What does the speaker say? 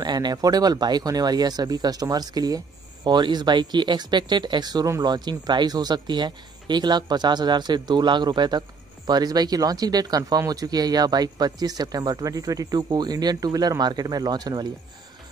And affordable bike होने वाली है सभी कस्टमर्स के लिए। और इस बाइक की expected ex showroom launching price हो सकती है 1,50,000 से 2 लाख रुपए तक। पर इस बाइक की launching date confirm हो चुकी है। यह बाइक 25 सितंबर 2022 को Indian two wheeler market में लॉन्च होने वाली है।